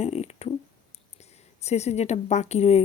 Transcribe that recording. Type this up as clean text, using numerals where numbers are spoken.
একটু শেষে যেটা বাকি রয়ে।